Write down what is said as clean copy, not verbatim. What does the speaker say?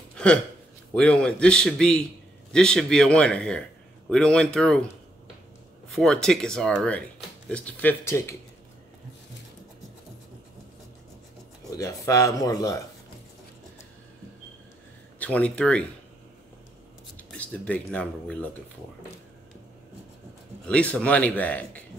We don't win. This should be a winner here. We done went through 4 tickets already. This is the 5th ticket. We got 5 more left. 23 is the big number we're looking for. At least a money back.